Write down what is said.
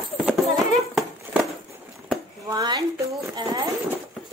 1 2 and.